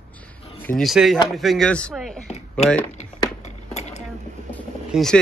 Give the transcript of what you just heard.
Can you see how many fingers? Wait. Wait. Can you see?